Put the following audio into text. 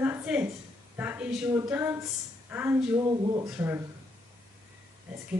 That's it. That is your dance and your walkthrough. Let's give